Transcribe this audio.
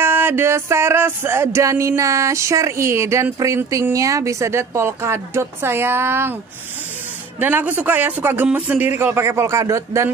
The Ceres Danina Syar'i, dan printingnya bisa lihat polkadot sayang. Dan aku suka ya, suka gemes sendiri kalau pakai polkadot. Dan